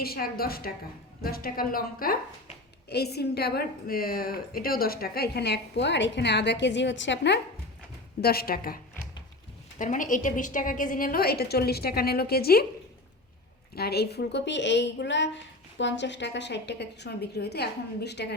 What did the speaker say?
শাক 10 টাকা, 10 টাকার লঙ্কা। এই সিমটা আবার এটাও 10 টাকা, এখানে এক পোয়া, আর এখানে আধা কেজি হচ্ছে আপনার 10 টাকা। তার মানে এটা 20 টাকা কেজি নিল, এটা 40 টাকা নিল কেজি। আর এই ফুলকপি এইগুলা 50 টাকা 60 টাকা এক সময় বিক্রি হতো, এখন 20 টাকা।